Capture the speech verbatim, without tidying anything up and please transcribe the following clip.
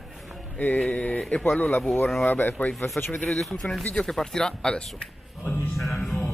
E, e poi lo lavorano, vabbè, poi vi faccio vedere tutto nel video che partirà adesso. Oggi saranno.